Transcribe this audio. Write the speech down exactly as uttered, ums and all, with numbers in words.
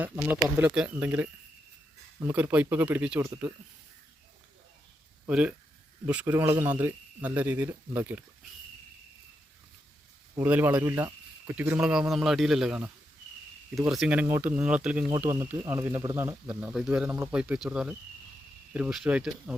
നമ്മളെ പറമ്പിലൊക്കെ ഉണ്ടെങ്കിൽ നമുക്കൊരു പൈപ്പൊക്കെ പിടിപ്പിച്ച് കൊടുത്തിട്ട് ഒരു ബുഷ് കുരുമുളക് മാതിരി നല്ല രീതിയിൽ ഉണ്ടാക്കിയെടുക്കും. കൂടുതൽ വളരില്ല. കുറ്റി കുരുമുളകാകുമ്പോൾ നമ്മൾ അടിയിലല്ലേ കാണുക. ഇത് കുറച്ചിങ്ങനെ ഇങ്ങോട്ട് നീളത്തിലേക്ക് ഇങ്ങോട്ട് വന്നിട്ട് ആണ് പിന്നെ ഇവിടുന്നാണ് വരുന്നത്. അപ്പോൾ ഇതുവരെ നമ്മൾ പൈപ്പ് വെച്ച് കൊടുത്താൽ ഒരു ബുഷായിട്ട് നമുക്ക്.